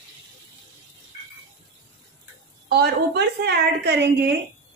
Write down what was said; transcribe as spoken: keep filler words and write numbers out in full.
और ऊपर से ऐड करेंगे।